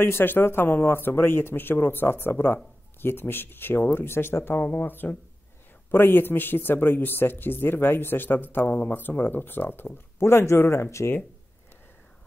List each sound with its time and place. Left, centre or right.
0.0 s speech: left
10.1 s speech: left